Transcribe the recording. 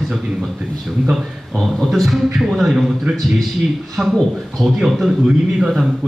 적인 것들이죠. 그러니까 어떤 상표나 이런 것들을 제시하고 거기에 어떤 의미가 담고.